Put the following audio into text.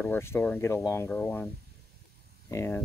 Hardware store and get a longer one. And